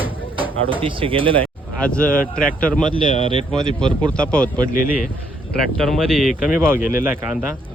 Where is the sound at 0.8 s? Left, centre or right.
Centre.